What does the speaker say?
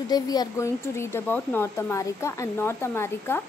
Today we are going to read about North America, and North America